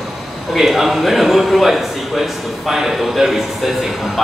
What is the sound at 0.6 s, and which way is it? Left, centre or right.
A man's voice, centre.